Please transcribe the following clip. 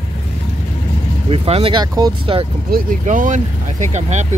We finally got cold start completely going. I think I'm happy.